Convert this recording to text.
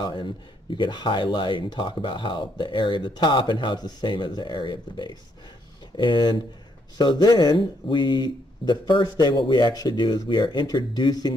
And you could highlight and talk about how the area of the top and how it's the same as the area of the base. And so then the first day, what we actually do is we are introducing